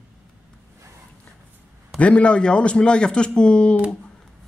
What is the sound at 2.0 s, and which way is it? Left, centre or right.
Speech, left.